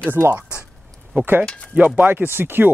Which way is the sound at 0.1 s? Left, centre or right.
Right.